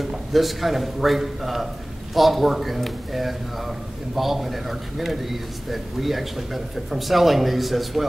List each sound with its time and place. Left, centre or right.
0.3 s a man's voice: centre